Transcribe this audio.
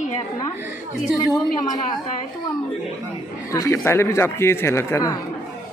है अपना, इसमें जो भी हमारा आता है तो हम। तो इसके पहले भी तो आप किए थे लगता है ना?